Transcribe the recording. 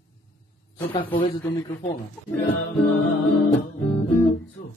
Co tak powiedzę do mikrofonu?